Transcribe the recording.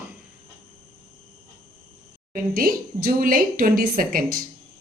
20 July 22nd.